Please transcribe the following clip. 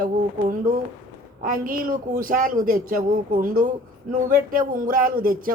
కుండు, అంగీలు కూశాలు తెచ్చవు కుండు, నువ్వెట్టే ఉంగరాలు తెచ్చవు.